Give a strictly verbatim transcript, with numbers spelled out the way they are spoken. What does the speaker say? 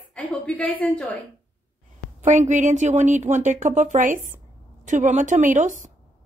I hope you guys enjoy. For ingredients, you will need one third cup of rice, two Roma tomatoes,